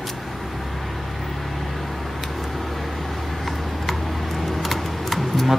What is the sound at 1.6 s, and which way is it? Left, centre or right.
Vehicle, centre.